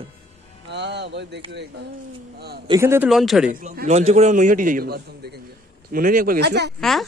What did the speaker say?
এখান থেকে তো লঞ্চ ছাড়ে, লঞ্চে করে নৈহাটি যাই আমরা, মনে নেই একবার গেছিলাম। হ্যাঁ।